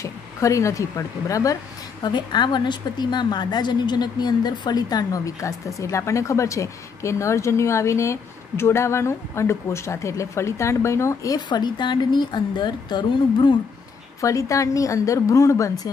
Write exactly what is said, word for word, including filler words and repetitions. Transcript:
ખરી નથી પડતું, બરાબર? હવે આ વનસ્પતિમાં માદા જન્યુજનકની અંદર ફલિતાંડનો વિકાસ થશે, એટલે આપણને ખબર છે કે નરજન્યુ આવીને જોડાવાનું અંડકોષ સાથે, એટલે ફલિતાંડ બન્યો. એ ફલિતાંડની અંદર તરુણ ભ્રૂણ, ફલિતાંડની અંદર ભ્રૂણ બનશે.